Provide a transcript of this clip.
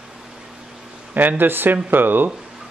And the simple